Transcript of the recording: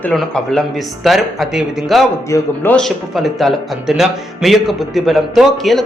అవలంబిస్తారు. అదేవిధంగా ఉద్యోగంలో శుభ ఫలితాలు అందున మీ యొక్క బుద్ధి బలంతో కీలక